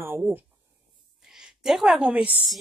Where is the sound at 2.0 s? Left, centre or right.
Centre.